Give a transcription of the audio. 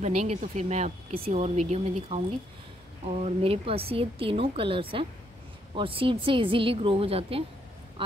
बनेंगे तो फिर मैं आप किसी और वीडियो में दिखाऊंगी। और मेरे पास ये तीनों कलर्स हैं और सीड से इजीली ग्रो हो जाते हैं।